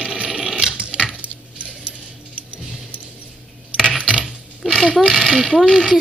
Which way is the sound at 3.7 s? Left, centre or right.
Left.